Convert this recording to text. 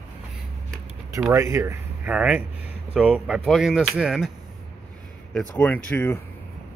To right here. All right. So by plugging this in, it's going to